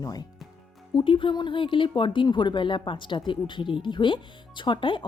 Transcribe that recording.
নয়। উটি ভ্রমণ হয়ে গেলে পরদিন ভোরবেলা 5টাতে উঠে রেডি হয়ে 6টায়।